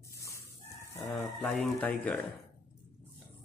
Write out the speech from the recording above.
Flying Tiger.